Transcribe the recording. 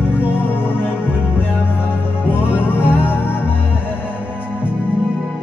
Corner and we never would have met.